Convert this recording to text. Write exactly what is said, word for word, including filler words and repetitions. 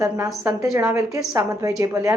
સંતે જણાવેલ કે સામતભાઈ જેબલિયા.